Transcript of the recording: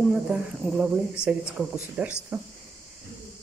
Комната главы Советского государства.